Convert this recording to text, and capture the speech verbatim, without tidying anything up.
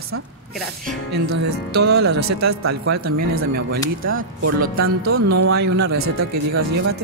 Gracias. Entonces, todas las recetas tal cual también es de mi abuelita. Por lo tanto, no hay una receta que digas, llévate.